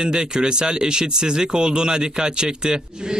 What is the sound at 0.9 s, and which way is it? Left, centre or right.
A man's voice, right.